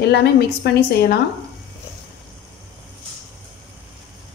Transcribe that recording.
எல்லாமே மிக்ஸ் பண்ணி செய்யலாம்.